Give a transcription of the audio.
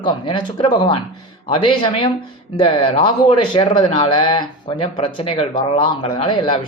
இருக்கும். ஏன்னா சுக்கிர பகவான் அதே சமயம் இந்த ராகுவோட சேர்றதுனால கொஞ்சம் பிரச்சனைகள் வரலாங்கிறதுனால எல்லா